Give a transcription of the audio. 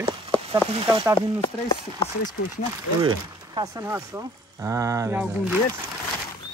Sabe por que ela tá vindo nos três peixes, né? Por quê? Caçando ração. Ah, em algum deles.